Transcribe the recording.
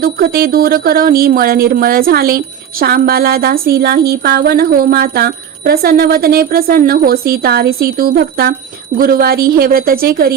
दुःख ते दूर करोनी मळ निर्मळ झाले. श्यामबाला दासीला ही पावन हो माता, प्रसन्न वदने प्रसन्न होसी तारिसी तू भक्ता. गुरुवारी हे व्रत जे करी.